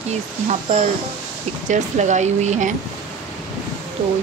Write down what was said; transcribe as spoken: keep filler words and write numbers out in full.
की यहाँ पर पिक्चर्स लगाई हुई हैं। तो।